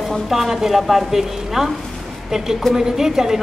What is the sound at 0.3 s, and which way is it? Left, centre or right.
A woman's voice, centre.